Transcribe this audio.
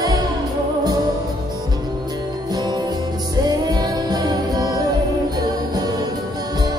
Send me away.